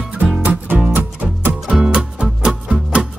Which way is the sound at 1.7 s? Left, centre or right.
Centre.